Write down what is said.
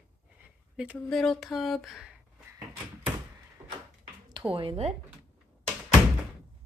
With a little tub, toilet.